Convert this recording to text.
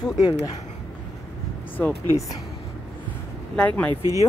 Area. So please like my video.